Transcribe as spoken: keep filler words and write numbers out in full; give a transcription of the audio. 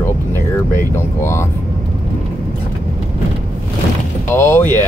Hoping the airbag don't go off. Oh yeah.